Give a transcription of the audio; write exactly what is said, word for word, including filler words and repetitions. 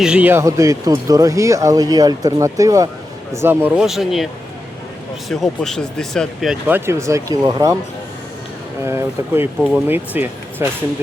Свіжі ягоди тут дорогі, але є альтернатива. Заморожені. Всього по шістдесят п'ять батів за кілограм е, такої полуниці. Це сімдесят.